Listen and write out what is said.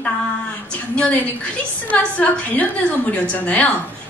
작년에는 크리스마스와 관련된 선물이었잖아요.